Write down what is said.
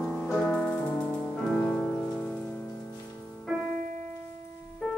(no speech)